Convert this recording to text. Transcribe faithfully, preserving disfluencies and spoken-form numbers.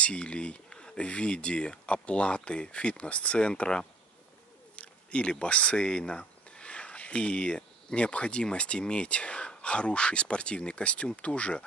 Усилий в виде оплаты фитнес-центра или бассейна. И необходимость иметь хороший спортивный костюм тоже.